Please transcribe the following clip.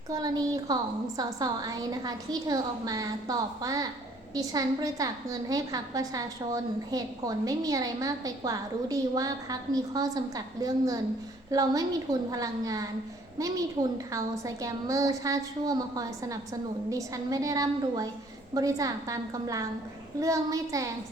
กรณีของสสไอซ์นะคะ ที่เธอออกมาตอบว่า ดิฉันบริจาคเงินให้พรรคประชาชน เหตุผลไม่มีอะไรมากไปกว่ารู้ดีว่าพรรคมีข้อจำกัดเรื่องเงิน เราไม่มีทุนพลังงาน ไม่มีทุนเทาสแกมเมอร์ชาติชั่วมาคอยสนับสนุน ดิฉันไม่ได้ร่ำรวย บริจาคตามกำลัง เรื่องไม่แจง